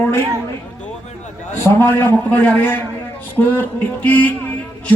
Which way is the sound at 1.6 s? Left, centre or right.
Left.